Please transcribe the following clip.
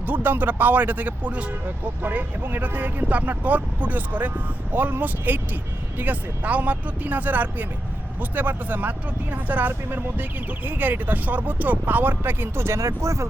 দুর্দান্ত একটা পাওয়ার এটা থেকে প্রডিউস করে এবং এটা থেকে কিন্তু আপনার টর্ক প্রডিউস করে অলমোস্ট 80, ঠিক আছে, তাও মাত্র 3000 আরপিএমে। বুঝতে পারতেছেন, মাত্র 3000 আরপিএম এর মধ্যেই কিন্তু এই গাড়িটি তার সর্বোচ্চ পাওয়ারটা কিন্তু জেনারেট করে ফেলতে।